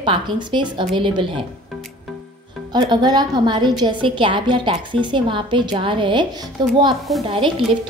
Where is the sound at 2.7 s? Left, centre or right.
Centre.